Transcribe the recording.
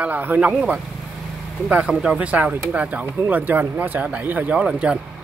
Là hơi nóng các bạn. Chúng ta không cho phía sau thì chúng ta chọn hướng lên trên, nó sẽ đẩy hơi gió lên trên.